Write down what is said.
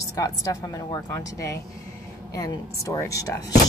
Got stuff I'm going to work on today and storage stuff.